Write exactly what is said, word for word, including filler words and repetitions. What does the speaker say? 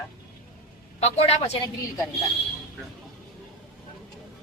પકોડા, પછી એને ગ્રીલ કરેલા.